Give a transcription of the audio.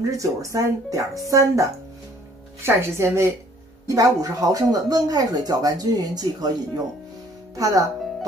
93.3%的膳食纤维。150毫升的温开水搅拌均匀即可饮用。它的。